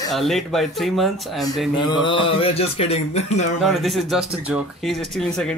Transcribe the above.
Late by 3 months, and then he got No, we are just kidding. Never mind. No, this is just a joke. He's still in second.